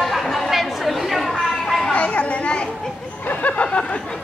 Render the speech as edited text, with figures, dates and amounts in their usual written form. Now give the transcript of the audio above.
Hay gần đây này.